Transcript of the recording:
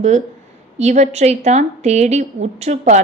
இவற்றைத்தான் தேடி உற்றுப்.